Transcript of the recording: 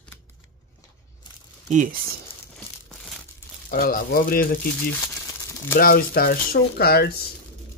E esse. Olha lá, vou abrir esse aqui de Brawl Stars Show Cards.